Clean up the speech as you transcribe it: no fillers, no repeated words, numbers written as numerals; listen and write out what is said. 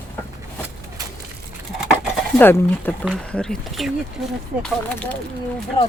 Дай мені табуреточку. Її пересихала, треба її убрати.